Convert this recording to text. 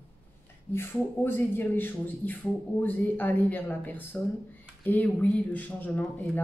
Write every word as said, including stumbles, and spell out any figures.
Il faut oser dire les choses, il faut oser aller vers la personne. Et oui, le changement est là.